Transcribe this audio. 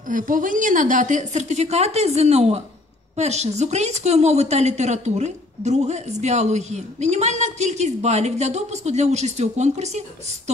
Повинні надати сертифікати ЗНО. Перше – з української мови та літератури, друге – з біології. Мінімальна кількість балів для допуску для участі у конкурсі – 100.